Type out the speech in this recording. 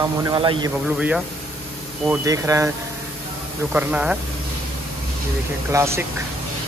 काम होने वाला है। ये बबलू भैया वो देख रहे हैं जो करना है। ये देखिए क्लासिक।